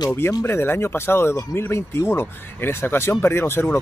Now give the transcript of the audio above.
Noviembre del año pasado, de 2021. En esa ocasión perdieron 0-1.